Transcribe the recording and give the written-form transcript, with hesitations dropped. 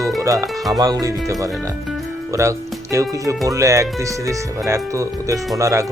ওরা হামাগুড়ি দিতে পারে না। ওরা কেউ কিছু বললে এক দৃষ্টিতে, মানে এত ওদের শোনার আগ্রহ।